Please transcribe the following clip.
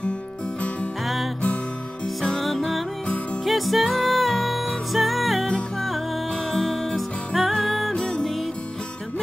I saw Mommy kissing Santa Claus underneath the